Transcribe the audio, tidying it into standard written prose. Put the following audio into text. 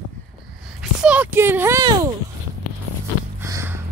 Fucking hell!